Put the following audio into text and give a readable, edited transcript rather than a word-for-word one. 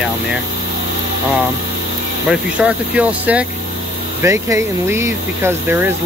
Down there. But if you start to feel sick, vacate and leave, because there is